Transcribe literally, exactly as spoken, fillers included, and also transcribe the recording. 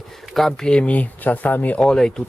Kapie mi czasami olej tutaj.